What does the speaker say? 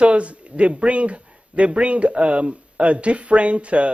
They bring a different